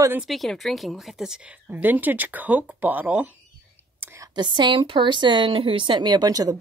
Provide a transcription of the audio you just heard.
Oh, and then speaking of drinking, look at this vintage Coke bottle. The same person who sent me a bunch of the